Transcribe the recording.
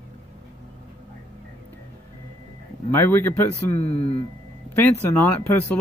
Maybe we could put some fencing on it, put us a